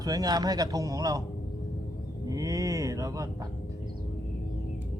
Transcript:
สวยงามให้กระทงของเรา นี่เราก็ตัด